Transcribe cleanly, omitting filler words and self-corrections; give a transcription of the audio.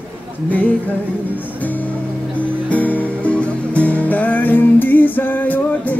To make us. Darling, these are your days.